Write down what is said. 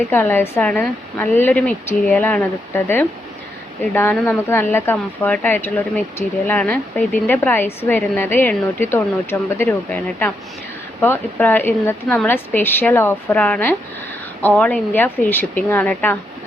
കളേഴ്സാണ്. നല്ലൊരു മെറ്റീരിയലാണ് ഇതിട്ടത്. ഇടാനും നമുക്ക് നല്ല കംഫർട്ടായിട്ടുള്ളൊരു മെറ്റീരിയലാണ്. അപ്പോൾ ഇതിന്റെ പ്രൈസ് വരുന്നത് 899 രൂപയാണ് കേട്ടോ. അപ്പോൾ ഇന്നത്തെ നമ്മളെ സ്പെഷ്യൽ ഓഫറാണ്. All India free shipping ആണ് കേട്ടോ.